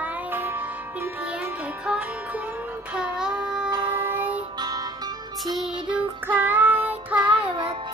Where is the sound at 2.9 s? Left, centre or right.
Centre.